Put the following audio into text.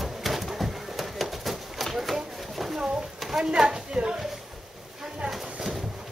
Working? No, I'm next, dude. I'm next.